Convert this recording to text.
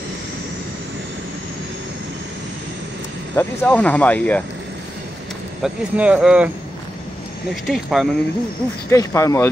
Das ist auch ein Hammer hier. Das ist eine Stechpalme, eine Duftstechpalme.